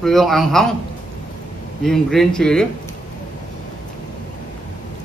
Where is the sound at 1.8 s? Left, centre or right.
Centre.